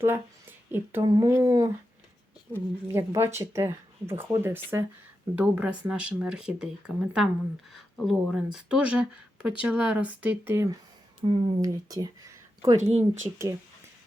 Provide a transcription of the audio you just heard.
І тому, як бачите, виходить все добре з нашими орхідейками. Там Лоренс теж почала ростити ті корінчики.